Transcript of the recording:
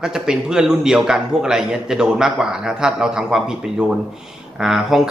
ก็จะเป็นเพื่อนรุ่นเดียวกันพวกอะไรเงี้ยจะโดนมากกว่านะถ้าเราทำความผิดไปโดน ห้อง